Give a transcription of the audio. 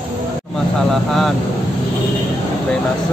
Permasalahan drainase.